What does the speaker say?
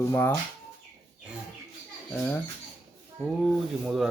মা, হ্যাঁ, ও যে মধুর।